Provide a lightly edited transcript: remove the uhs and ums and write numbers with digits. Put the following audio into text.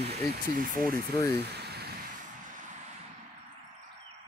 1843.